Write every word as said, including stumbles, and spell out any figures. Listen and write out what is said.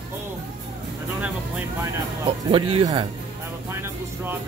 Oh, I don't have a plain pineapple. Oh, what do you have? I have a pineapple strawberry.